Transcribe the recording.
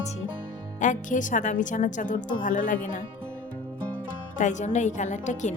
একঘেয়ে সাদা বিছানার চাদর তো ভালো লাগে না, তাই জন্য এই কালারটা কেনা।